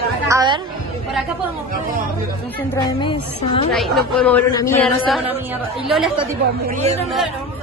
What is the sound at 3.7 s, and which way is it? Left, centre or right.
Speech, centre.